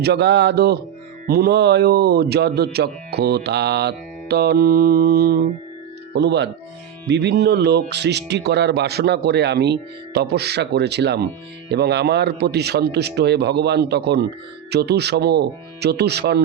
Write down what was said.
জগাদ মুনয় যদ চক্ষতাত্তন। অনুবাদ: বিভিন্ন লোক সৃষ্টি করার বাসনা করে আমি তপস্যা করেছিলাম এবং আমার প্রতি সন্তুষ্ট হয়ে ভগবান তখন চতুঃসন।